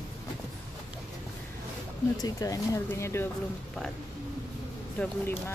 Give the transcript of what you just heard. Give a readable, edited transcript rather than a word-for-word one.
Nautica ini harganya 24, 25.